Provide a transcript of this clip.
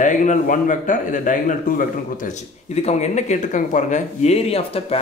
Diagonal 1 vector, இதை diagonal 2 வெக்டர்னு கொடுத்தாச்சு. இதுக்கு அவங்க என்ன கேட்டிருக்காங்க பாருங்க, area of the